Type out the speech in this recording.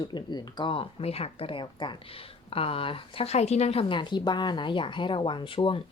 จุดอื่นๆ ก็ไม่ทักก็แล้วกัน ถ้าใครที่นั่งทำงานที่บ้านนะ อยากให้ระวังช่วง